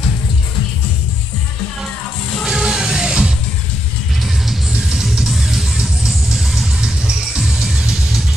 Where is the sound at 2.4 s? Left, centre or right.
Centre.